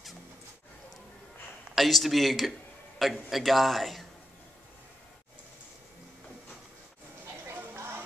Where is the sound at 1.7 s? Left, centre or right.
Centre.